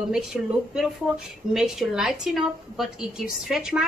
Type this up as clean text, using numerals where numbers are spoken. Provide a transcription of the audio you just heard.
It makes you look beautiful, it makes you lighten up, but it gives stretch marks.